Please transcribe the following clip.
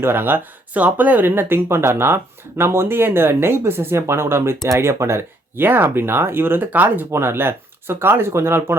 வராங்க. ஸோ அப்போ தான் இவர் என்ன திங்க் பண்ணுறாருன்னா, நம்ம வந்து ஏன் இந்த நெய் பிஸ்னஸ் ஏன் பண்ணக்கூடாது ஐடியா பண்ணார். ஏன் அப்படின்னா இவர் வந்து காலேஜ் போனார்ல, ஸோ காலேஜ் கொஞ்ச நாள் போன.